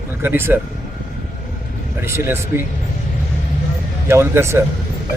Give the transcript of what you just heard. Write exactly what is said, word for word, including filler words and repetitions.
Kulkarni sir, additional S P Yawalkar sir.